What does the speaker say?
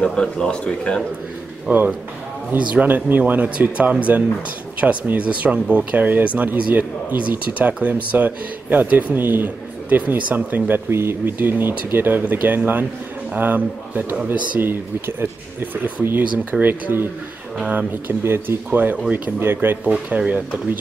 A bit last weekend. Well, he's run at me one or two times, and trust me, he's a strong ball carrier. It's not easy to tackle him. So, yeah, definitely something that we do need to get over the gainline. But obviously, if we use him correctly, he can be a decoy or he can be a great ball carrier. But we